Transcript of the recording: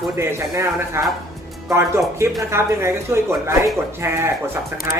Food Day Channel นะครับ ก่อนจบคลิปนะครับ ยังไงก็ช่วยกดไลค์ กดแชร์ กด Subscribe.